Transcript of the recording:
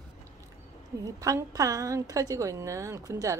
팡팡 터지고 있는 군자를.